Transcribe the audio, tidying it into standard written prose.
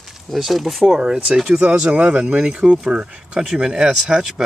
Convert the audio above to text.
As I said before, it's a 2011 Mini Cooper Countryman S hatchback.